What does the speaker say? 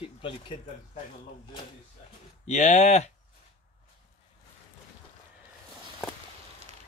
Keep bloody kids entertained on long journeys. Yeah.